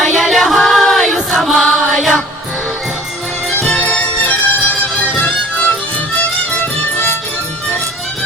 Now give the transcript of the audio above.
Я лягаю сама я.